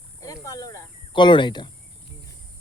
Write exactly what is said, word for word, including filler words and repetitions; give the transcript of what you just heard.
এটা কলোড়া। কলোড়া এটা।